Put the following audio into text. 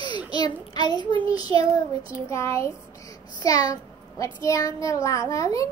And I just want to share it with you guys. So let's get on the La La Land.